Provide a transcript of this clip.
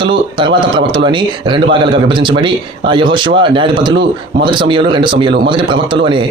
తర్వాత ప్రవక్తలు అని రెండు భాగాలుగా విభజించబడి యెహోషువ, న్యాయాధిపతులు, మొదటి సమూయేలు, రెండు సమూయేలు, మొదటి ప్రవక్తలు అనే.